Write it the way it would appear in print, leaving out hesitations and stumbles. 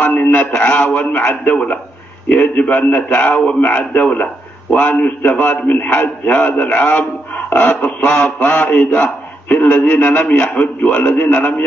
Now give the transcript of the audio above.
أن نتعاون مع الدولة، يجب أن نتعاون مع الدولة، وأن يستفاد من حج هذا العام أقصى فائدة في الذين لم يحجوا، الذين لم.